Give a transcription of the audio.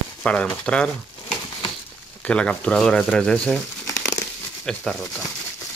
Para demostrar que la capturadora de 3DS está rota.